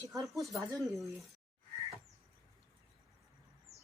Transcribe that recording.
खरपूस भाजून घेऊया.